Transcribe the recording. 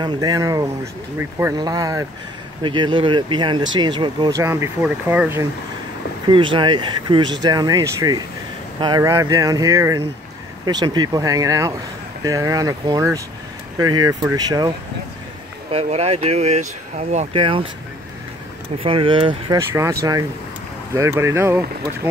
I'm Dano reporting live. We get a little bit behind the scenes what goes on before the cars and cruise night cruises down Main Street. I arrived down here and there's some people hanging out. They're around the corners. They're here for the show. But what I do is I walk down in front of the restaurants and I let everybody know what's going